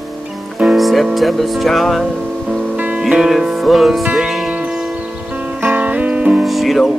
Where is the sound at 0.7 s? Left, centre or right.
Centre.